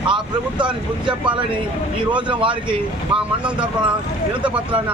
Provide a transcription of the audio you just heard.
ఆ ప్రభుత్వాన్ని బుద్ధి చెప్పాలని ఈ రోజున వారికి మా మండలం తరఫున వినతి పత్రాన్ని.